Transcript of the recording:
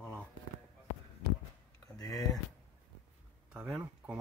Olha lá. Cadê? Tá vendo? Como